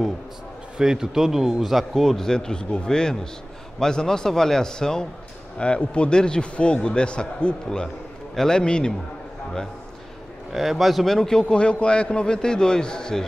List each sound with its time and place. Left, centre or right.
0.7 s a man's voice: centre
10.5 s a man's voice: centre
11.1 s a man's voice: centre